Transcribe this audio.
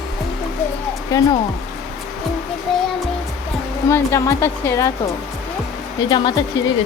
কেন? তোমার জামাটা ছেঁড়া তো, এই জামাটা ছিঁড়ে গেছে।